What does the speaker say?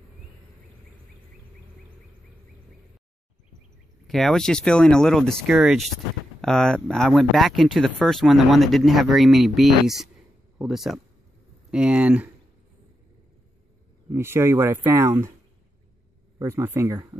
Okay, I was just feeling a little discouraged. I went back into the first one, the one that didn't have very many bees. Hold this up. And let me show you what I found. Where's my finger?